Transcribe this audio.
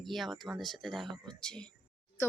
গিয়ে আবার তোমাদের সাথে দেখা করছি। তো।